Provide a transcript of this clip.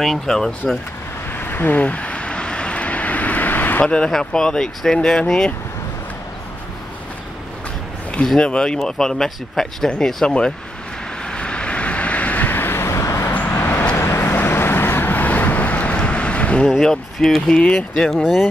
Green colour, so yeah. I don't know how far they extend down here, because you never know, you might find a massive patch down here somewhere. Yeah, the odd few here, down there.